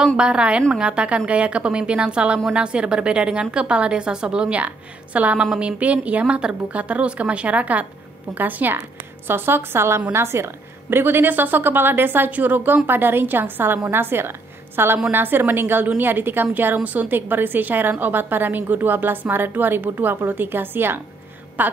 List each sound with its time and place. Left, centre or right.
0.2 s a woman's voice: centre